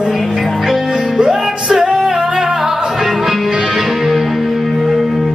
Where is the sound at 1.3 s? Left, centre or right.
Centre.